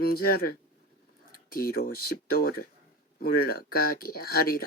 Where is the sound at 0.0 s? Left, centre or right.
Left.